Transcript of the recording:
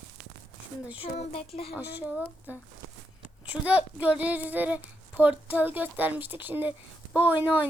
Şunu da şöyle Tamam, bekle hemen. Aşağı da. Şurada gördüğünüz üzere portalı göstermiştik. Şimdi bu oyunu.